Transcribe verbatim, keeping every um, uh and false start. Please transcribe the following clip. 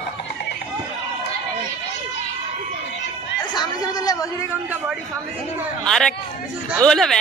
अरे सामने से तो ले भोसड़ी का उनका बॉडी सामने से नहीं। अरे बोलो।